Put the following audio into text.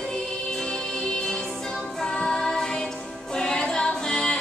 So bright, where the